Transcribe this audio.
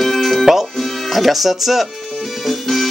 Well, I guess that's it.